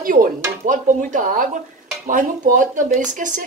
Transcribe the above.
De olho, não pode pôr muita água, mas não pode também esquecer.